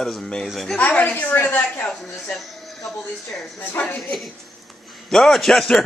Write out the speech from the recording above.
That is amazing. I want to get rid of that couch and just have a couple of these chairs. And I'd be happy. Oh, Chester!